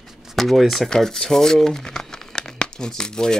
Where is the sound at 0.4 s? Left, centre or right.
Centre.